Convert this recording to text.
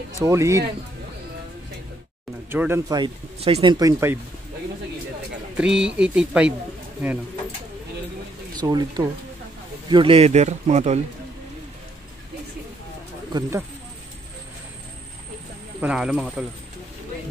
Solid. Jordan Flight, size 9.5. 3885. Ayan o. Solid to. Pure leather, mga tol. Ganda. Panalo, mga tol.